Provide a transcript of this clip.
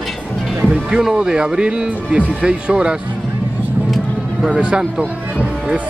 21 de abril, 16 horas, Jueves Santo, es.